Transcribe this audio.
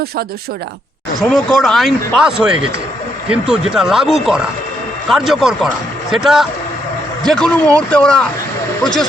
সদস্যরা। শ্রমকোড আইন পাস হয়ে গেছে, কিন্তু যেটা লাগু করা, কার্যকর করা, সেটা যে কোনো মুহূর্তে ওরা প্রচেষ্টা।